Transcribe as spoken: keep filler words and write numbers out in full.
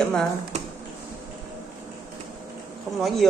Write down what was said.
Mà không nói nhiều.